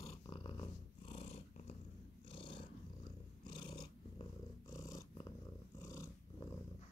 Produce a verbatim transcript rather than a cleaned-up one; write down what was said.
(no speech)